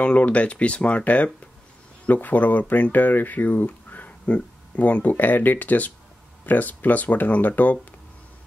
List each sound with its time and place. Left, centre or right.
0.0 s speech: left